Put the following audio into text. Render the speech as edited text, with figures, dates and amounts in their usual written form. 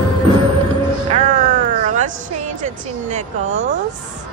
Arr, let's change it to nickels.